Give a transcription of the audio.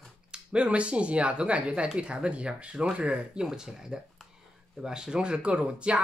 没有什么信心啊，总感觉在对台问题上始终是硬不起来的，对吧？始终是各种加。